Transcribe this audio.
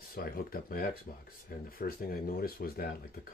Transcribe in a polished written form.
So I hooked up my Xbox, and the first thing I noticed was that like the